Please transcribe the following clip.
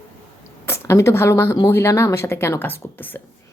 আমি তো ভালো মহিলা না, আমার সাথে কেন কাজ করতেছে?